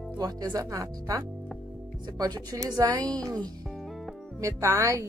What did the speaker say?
Do artesanato, tá? Você pode utilizar em metais.